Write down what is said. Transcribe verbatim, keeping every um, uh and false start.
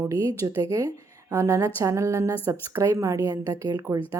ನೋಡಿ, ಜೊತೆಗೆ ನನ್ನ ಚಾನಲನ್ನು ಸಬ್ಸ್ಕ್ರೈಬ್ ಮಾಡಿ ಅಂತ ಕೇಳ್ಕೊಳ್ತಾ.